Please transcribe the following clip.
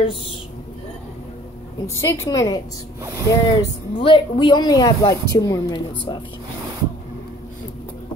In 6 minutes, we only have like 2 more minutes left.